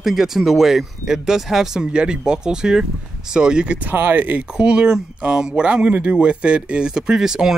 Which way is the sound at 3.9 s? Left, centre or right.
Right.